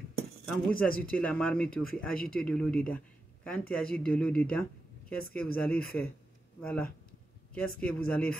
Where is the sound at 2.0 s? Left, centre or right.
Left.